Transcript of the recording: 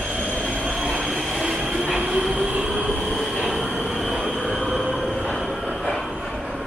(no speech)